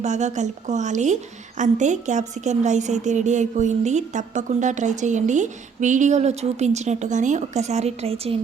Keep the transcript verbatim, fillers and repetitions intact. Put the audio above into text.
బాగా కలుపుకోవాలి. అంతే, క్యాప్సికమ్ రైస్ అయితే రెడీ అయిపోయింది. తప్పకుండా ట్రై చేయండి. వీడియోలో చూపించినట్టుగానే ఒకసారి ట్రై చేయండి.